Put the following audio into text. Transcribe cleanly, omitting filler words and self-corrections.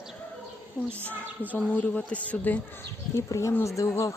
Ось, занурюватись сюди. І приємно здивував.